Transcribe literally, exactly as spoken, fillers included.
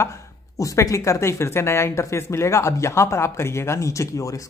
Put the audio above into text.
उस पर क्लिक करते ही फिर से नया इंटरफेस मिलेगा। अब यहाँ पर आप करिएगा नीचे की ओर।